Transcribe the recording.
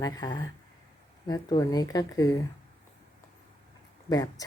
นะคะ และตัวนี้ก็คือ แบบ